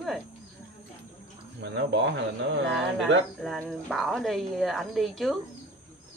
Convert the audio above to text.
Rồi. Mà nó bỏ hay là nó bị bắt? Là bỏ đi, ảnh đi trước.